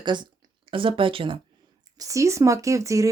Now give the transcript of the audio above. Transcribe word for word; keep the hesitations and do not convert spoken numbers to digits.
Яка запечена. Всі смаки в цій рибі.